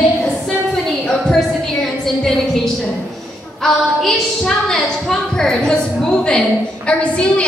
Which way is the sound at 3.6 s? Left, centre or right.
Centre.